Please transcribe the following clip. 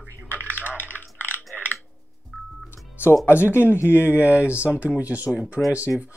So as you can hear, guys, something which is so impressive.